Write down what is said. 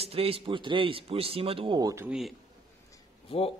3 por 3 por cima do outro. E vou